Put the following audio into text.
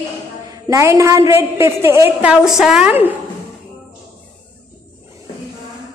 958,000.